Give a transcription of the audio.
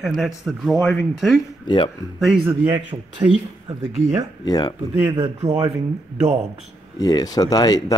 And that's the driving tooth. Yep. These are the actual teeth of the gear. Yeah. But they're the driving dogs. Yeah, so they